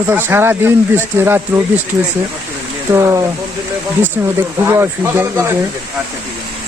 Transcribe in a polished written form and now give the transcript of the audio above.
সারাদিন বৃষ্টি, রাত্রেও বৃষ্টি হয়েছে। তো বৃষ্টির মধ্যে খুব অসুবিধা। এই যে।